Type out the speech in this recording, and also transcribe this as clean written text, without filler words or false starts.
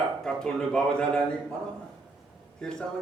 తత్వంలో భావజాలాన్ని మనం చేస్తామని.